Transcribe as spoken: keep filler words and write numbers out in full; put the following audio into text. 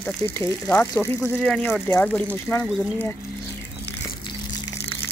तो फिर ठीक रात सौखी गुजरी जानी और ध्याड़ बड़ी मुश्किल गुजरनी है।